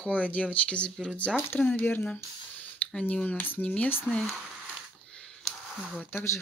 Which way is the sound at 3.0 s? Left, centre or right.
Left.